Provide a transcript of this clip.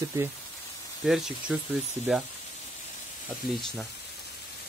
Перчик чувствует себя отлично.